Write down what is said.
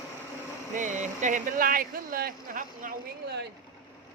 นี่จะเห็นเป็นลายขึ้นเลยนะครับ เงาวิ้งเลย